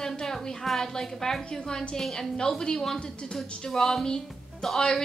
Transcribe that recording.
Centre, we had like a barbecue kind of thing, and nobody wanted to touch the raw meat. The Irish.